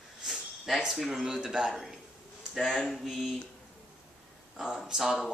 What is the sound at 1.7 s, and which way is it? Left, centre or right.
Speech, centre.